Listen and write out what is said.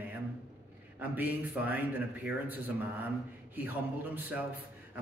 Men. And being found in appearance as a man, he humbled himself.